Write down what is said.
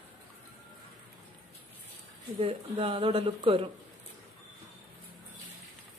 இது அதோட லுக் வரும்.